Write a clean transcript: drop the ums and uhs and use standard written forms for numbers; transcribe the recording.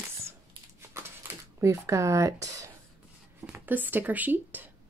We've got the sticker sheet.